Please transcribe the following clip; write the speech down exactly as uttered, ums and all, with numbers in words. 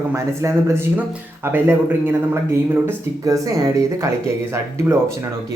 മനസ്സിലായെന്ന് പ്രതീക്ഷിക്കുന്നു. അപ്പോൾ എല്ലാ കൂട്ടരും ഇങ്ങനെ നമ്മളെ ഗെയിമിലോട്ട് സ്റ്റിക്കേഴ്സ് ആഡ് ചെയ്ത് കളിക്കുക ഗൈസ്. അടിപൊളി ഓപ്ഷനാണ്. ഓക്കെ.